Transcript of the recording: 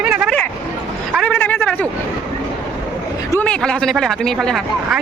তুমি নাযাবা দে। আৰু এইফালে তুমি নাযাবা। তুমি এইফালে আহাচোন, এইফালে আহা, তুমি এইফালে আহা।